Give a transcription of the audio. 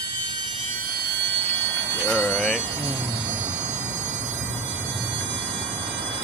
Alright.